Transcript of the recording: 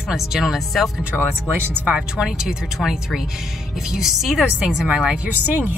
Gentleness, self-control. That's Galatians 5:22 through 23. If you see those things in my life, you're seeing